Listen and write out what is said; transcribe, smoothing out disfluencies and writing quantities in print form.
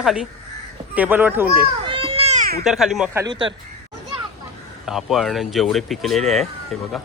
खाली टेबलवर ठेवून दे. उतर खाली, मग खाली उतर. आपण जेवढे पिकलेले आहे, हे बघा.